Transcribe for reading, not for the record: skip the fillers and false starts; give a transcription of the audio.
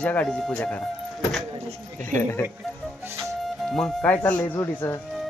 तुझ्या गाडीची पूजा करा. मग काय चाललंय जोडीचं?